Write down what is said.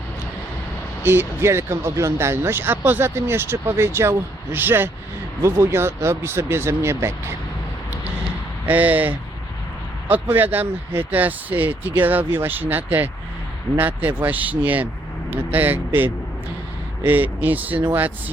I wielką oglądalność, a poza tym jeszcze powiedział, że WW robi sobie ze mnie bekę. Odpowiadam teraz Tigerowi właśnie na te właśnie tak jakby insynuacje.